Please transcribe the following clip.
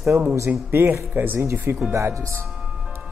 Estamos em percas, em dificuldades.